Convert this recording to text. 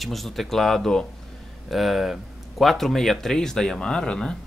No teclado 463 da Yamaha, né?